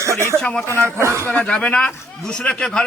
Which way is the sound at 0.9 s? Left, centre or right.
Right.